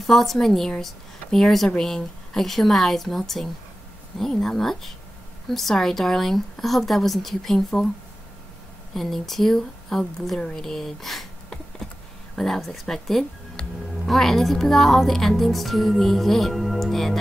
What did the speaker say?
I fall to my knees. My ears are ringing. I can feel my eyes melting. Hey, not much. I'm sorry, darling. I hope that wasn't too painful. Ending 2, obliterated. Well, that was expected. Alright, and I think we got all the endings to the game. And